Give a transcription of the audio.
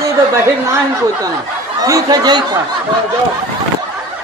बहिर ना है कोई तना। ठीक है, जाई था। हाँ, जाओ।